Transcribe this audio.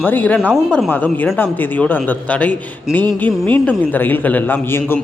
வருகிற நவம்பர் மாதம் 2ஆம் தேதியோடு அந்த தடை நீங்கி மீண்டும் இந்த ரயில்கள் எல்லாம் இயங்கும்.